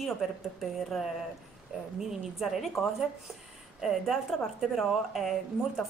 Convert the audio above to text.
Per minimizzare le cose. Dall'altra parte però è molto.